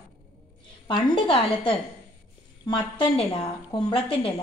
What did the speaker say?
പണ്ട് കാലത്ത് മത്തന്റെ ഇല, കുമ്പളത്തിന്റെ ഇല.